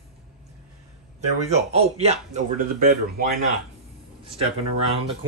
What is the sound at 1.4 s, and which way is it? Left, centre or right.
Speech, right.